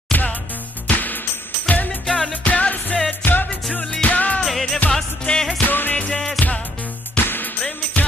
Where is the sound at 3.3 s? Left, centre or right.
Left.